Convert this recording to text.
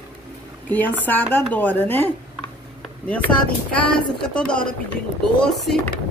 Criançada adora, né? Criançada em casa, fica toda hora pedindo doce.